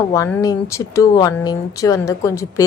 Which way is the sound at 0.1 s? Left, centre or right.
Centre.